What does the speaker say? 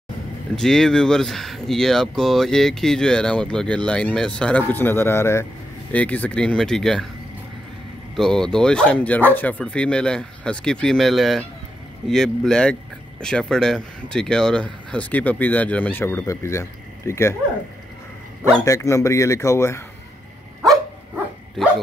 जी viewers, ये आपको एक ही जो है ना मतलब कि लाइन में सारा कुछ नज़र आ रहा है एक ही स्क्रीन में, ठीक है। तो दो इस time German shepherd female है, हस्की फीमेल है, ये ब्लैक शेफर्ड है, ठीक है, और हस्की पपीज़ हैं, German shepherd puppies हैं, ठीक है। कॉन्टैक्ट नंबर ये लिखा हुआ है, ठीक है।